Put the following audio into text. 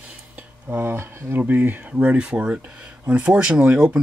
It'll be ready for it. Unfortunately, open